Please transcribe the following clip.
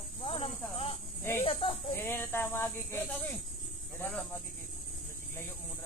Eh, dili na tayo maagi kay. Dili na tayo maagi kay. Layo mo.